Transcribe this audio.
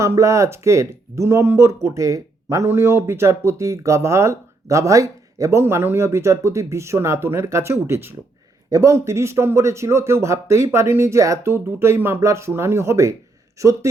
মামলা আজকের 2 নম্বর কোর্টে মাননীয় বিচারপতি গাভাই এবং মাননীয় বিচারপতি বিশ্বনাথনের কাছে উঠেছিল এবং 30 নম্বরে ছিল। কেউ ভাবতেই পারেনি যে এত দুটোই মামলার শুনানি হবে। সত্যি।